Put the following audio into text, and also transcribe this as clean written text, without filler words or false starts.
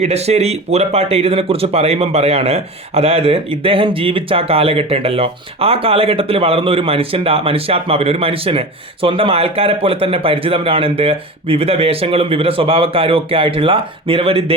ഇടശ്ശേരി പൂരപ്പാട്ട് എഴുതിയതിനെ കുറിച്ച് പറയുമ്പം പറയാണ്, അതായത് ഇദ്ദേഹം ജീവിച്ച ആ കാലഘട്ടം ഉണ്ടല്ലോ, ആ കാലഘട്ടത്തിൽ വളർന്ന ഒരു മനുഷ്യാത്മാവിന്, ഒരു മനുഷ്യന് സ്വന്തം ആൾക്കാരെ പോലെ തന്നെ പരിചിതമാണ് എന്ത്, വിവിധ വേഷങ്ങളും വിവിധ സ്വഭാവക്കാരും ഒക്കെ ആയിട്ടുള്ള നിരവധി.